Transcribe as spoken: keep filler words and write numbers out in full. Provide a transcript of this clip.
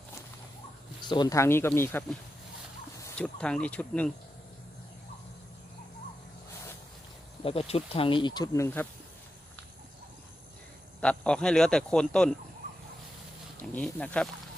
โซนทางนี้ก็มีครับ ชุดทางนี้ชุดหนึ่ง แล้วก็ชุดทางนี้อีกชุดหนึ่งครับ ตัดออกให้เหลือแต่โคนต้น อย่างนี้นะครับ